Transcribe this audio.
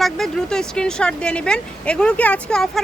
লাগবে দ্রুত স্ক্রিনশট দিয়ে নেবেন। এগুলো কি আজকে অফার?